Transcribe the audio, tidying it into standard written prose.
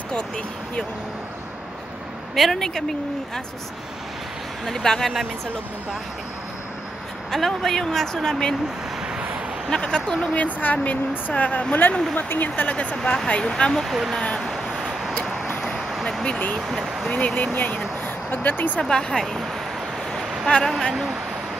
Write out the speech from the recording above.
Scotty, yung meron din kaming aso nalibangan namin sa loob ng bahay. Alam mo ba yung aso namin, nakakatulong yan sa amin mula nung dumating yan talaga sa bahay, yung amo ko na nagbili, binili niya yan. Pagdating sa bahay, parang ano,